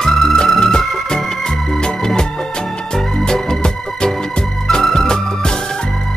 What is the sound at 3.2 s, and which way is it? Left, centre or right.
Music, centre.